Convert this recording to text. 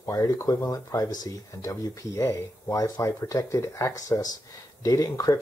Wired Equivalent Privacy, and WPA, Wi-Fi Protected Access, data encryption.